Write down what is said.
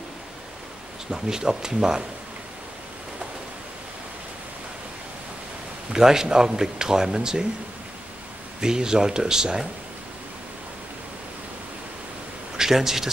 Ist noch nicht optimal. Im gleichen Augenblick träumen Sie, wie sollte es sein? Und stellen sich das